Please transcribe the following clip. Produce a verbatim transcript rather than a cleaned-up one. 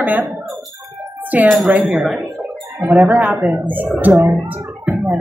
Man, stand right here. And whatever happens, don't panic.